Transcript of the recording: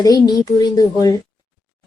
நீ புரிந்து கொள்.